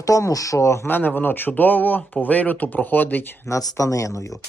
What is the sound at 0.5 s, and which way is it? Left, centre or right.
Speech, left.